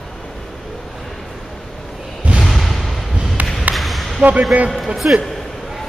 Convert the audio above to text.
Come on, big man. Let's see it.